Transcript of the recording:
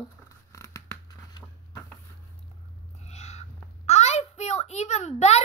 I feel even better.